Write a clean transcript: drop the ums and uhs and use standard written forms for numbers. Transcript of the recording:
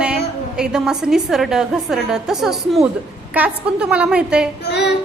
एकदम असं निसरड घसरड, तसं स्मूथ. काच पण तुम्हाला माहित आहे.